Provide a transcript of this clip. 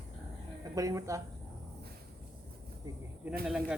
Nagbalin mo ta. Sige, yun na lang.